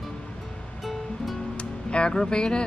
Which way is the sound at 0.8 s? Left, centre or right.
Centre.